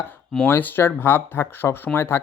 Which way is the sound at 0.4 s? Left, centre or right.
Left.